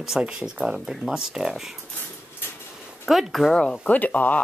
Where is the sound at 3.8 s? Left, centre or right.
Left.